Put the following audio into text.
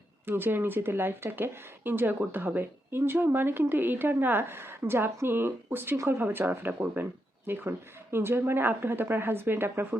নিজেরা নিজেদের লাইফটাকে এনজয় করতে হবে। এনজয় মানে কিন্তু এটা না যে আপনি উচ্ছৃঙ্খলভাবে চলাফেরা করবেন। দেখুন, এনজয় মানে আপনি হয়তো আপনার হাজব্যান্ড, আপনার ফুল